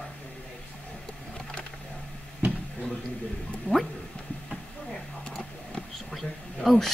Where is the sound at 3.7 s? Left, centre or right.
Left.